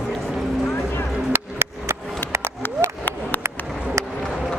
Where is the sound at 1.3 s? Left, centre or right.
Right.